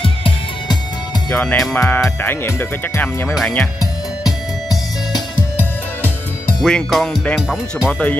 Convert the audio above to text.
Cho anh em trải nghiệm được cái chất âm nha mấy bạn nha. Nguyên con đen bóng Sporty.